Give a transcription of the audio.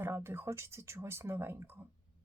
Радує, хочеться чогось новенького.